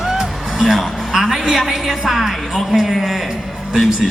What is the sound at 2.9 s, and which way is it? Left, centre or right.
Speech, centre.